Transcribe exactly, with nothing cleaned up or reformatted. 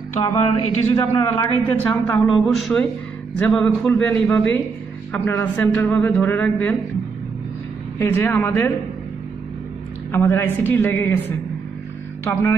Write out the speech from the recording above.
তো আবার এটি যদি আপনারা লাগাইতে চান তাহলে অবশ্যই যেভাবে খুলবেন এইভাবেই আপনারা সেন্টারভাবে ধরে রাখবেন। এই যে আমাদের আমাদের আইসিটি লেগে গেছে। তো আপনারা।